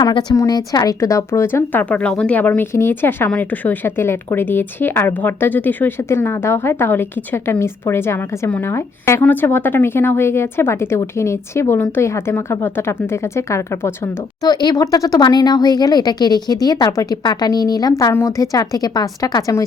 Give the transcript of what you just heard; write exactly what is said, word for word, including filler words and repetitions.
আমার কাছে মনে হচ্ছে আর একটু দেওয়া প্রয়োজন। তারপর লবণ দিয়ে আবার মেখে নিয়েছি আর সামান্য একটু সরিষার তেল অ্যাড করে দিয়েছি। আর ভর্তা যদি সরিষার তেল না দেওয়া হয় তাহলে কিছু একটা মিস পড়ে যায় আমার কাছে মনে হয়। এখন হচ্ছে ভর্তাটা মেখে নেওয়া হয়ে গেছে, বাটিতে উঠিয়ে নিচ্ছি। বলুন তো এই হাতে মাখা ভর্তাটা আপনাদের কাছে কার কার পছন্দ? তো এই ভর্তাটা তো বানিয়ে নেওয়া হয়ে গেল, এটাকে রেখে দিয়ে তারপর একটি পাটা নিয়ে নিলাম। তার মধ্যে চার থেকে পাঁচটা কাঁচামরিচ।